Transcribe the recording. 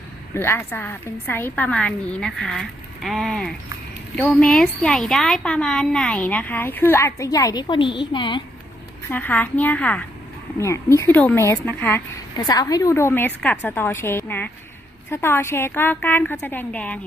หรืออาจจะเป็นไซส์ประมาณนี้นะคะ โดเมสใหญ่ได้ประมาณไหนนะคะ คืออาจจะใหญ่ได้กว่านี้อีกนะ นะคะ เนี่ยค่ะ เนี่ยนี่คือโดเมสนะคะเดี๋ยวจะเอาให้ดูโดเมสกับสตอเชคนะ สตอเชคก็ก้านเขาจะแดงๆ